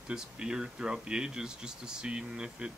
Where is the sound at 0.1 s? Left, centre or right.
Centre.